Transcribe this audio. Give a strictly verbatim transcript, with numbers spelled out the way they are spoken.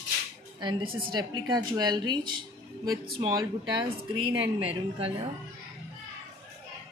And this is replica jewelry with small buttas, green and maroon color.